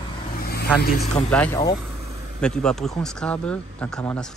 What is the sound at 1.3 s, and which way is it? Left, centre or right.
Speech, centre.